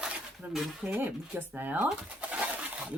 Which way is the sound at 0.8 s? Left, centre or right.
Centre.